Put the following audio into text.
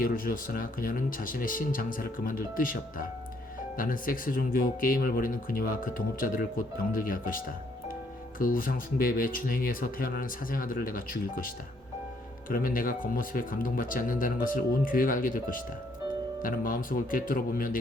기회를 주었으나 그녀는 자신의 신장사를 그만둘 뜻이 없다. 나는 섹스 종교 게임을 벌이는 그녀와 그 동업자들을 곧 병들게 할 것이다. 그 우상 숭배의 매춘 행위에서 태어나는 사생아들을 내가 죽일 것이다. 그러면 내가 겉모습에 감동받지 않는다는 것을 온 교회가 알게 될 것이다. 나는 마음속을 꿰뚫어보며 내